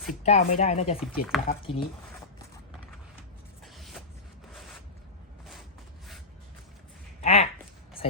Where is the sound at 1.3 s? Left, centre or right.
Centre.